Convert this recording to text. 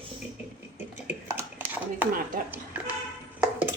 അതിലേക്ക് മാറ്റാം.